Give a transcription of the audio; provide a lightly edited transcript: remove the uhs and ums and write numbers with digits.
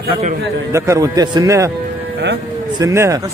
ذكر وانتهى. سنها؟ ها؟ سنها.